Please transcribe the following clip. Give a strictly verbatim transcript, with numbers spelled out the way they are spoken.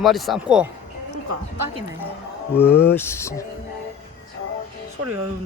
마리 삶고. 그러니까 딱이네. 와씨. 소리 어유.